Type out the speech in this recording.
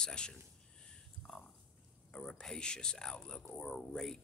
Recession, a rapacious outlook or a rate.